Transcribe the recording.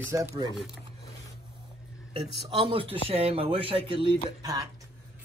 Separated. It's almost a shame. I wish I could leave it packed.